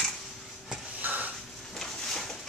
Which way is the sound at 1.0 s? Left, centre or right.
Right.